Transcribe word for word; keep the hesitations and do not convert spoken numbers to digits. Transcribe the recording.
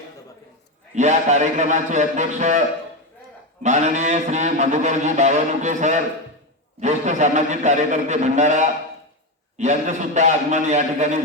या कार्यक्रमाचे अध्यक्ष माननीय श्री मधुकरजी बावनुके सर, ज्येष्ठ सामाजिक कार्यकर्ते, भंडारा, यांचं सुद्धा आगमन या ठिकाणी.